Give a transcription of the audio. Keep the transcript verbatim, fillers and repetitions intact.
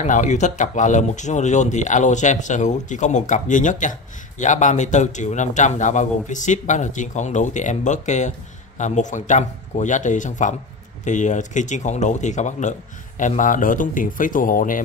Nào yêu thích cặp a lờ một số Horizon thì alo cho em, sở hữu chỉ có một cặp duy nhất nha. Giá ba mươi tư triệu năm trăm đã bao gồm phí ship. Bác nào chuyển khoản đủ thì em bớt cái một phần trăm của giá trị sản phẩm. Thì khi chuyển khoản đủ thì các bác đỡ em đỡ tốn tiền phí thu hộ này em.